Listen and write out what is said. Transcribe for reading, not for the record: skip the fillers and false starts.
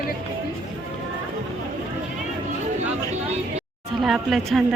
चला, आपलं छान.